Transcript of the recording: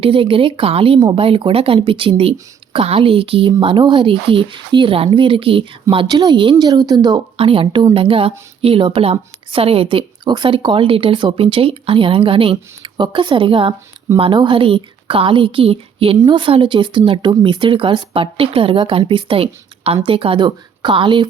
ఇంటి దగ్గరే ఖాళీ మొబైల్ కూడా కనిపించింది. కాళీకి మనోహరికి ఈ రణ్వీర్కి మధ్యలో ఏం జరుగుతుందో అని అంటూ ఉండగా ఈ లోపల సరే అయితే ఒకసారి call details open చేయి అని అనగానే ఒక్కసారిగా మనోహరి కాళీకి ఎన్నోసార్లు చేస్తున్నట్టు మిస్డ్ కాల్స్ పర్టికులర్గా కనిపిస్తాయి. అంతేకాదు కాళీ.